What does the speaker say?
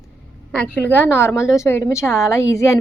యాక్చువల్గా నార్మల్ దోశ వేయడమే చాలా ఈజీ.